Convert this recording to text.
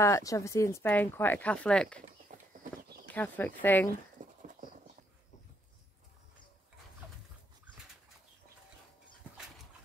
Church, obviously in Spain, quite a Catholic thing.